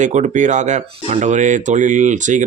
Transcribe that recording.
கொடுப்பீராக. ஆண்டவரே, தொழில் செய்கிற.